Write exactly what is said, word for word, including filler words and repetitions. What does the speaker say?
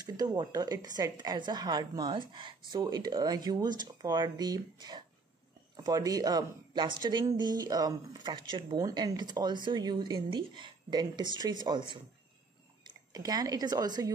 With the water, it sets as a hard mass. So it uh, used for the for the uh, plastering the um, fractured bone, and it's also used in the dentistries also. Again, it is also used.